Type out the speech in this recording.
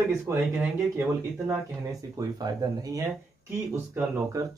इसको नहीं कहेंगे, केवल इतना कहने से कोई फायदा नहीं है कि उसका नौकर।